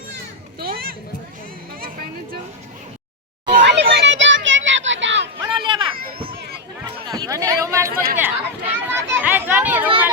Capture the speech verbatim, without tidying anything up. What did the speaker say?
તો પપ્પા પાસે જવું. ઓલી મને જો કેટલા બધા. ધ્વની, રૂમાલ મૂક દે. આ ધ્વની, રૂમાલ.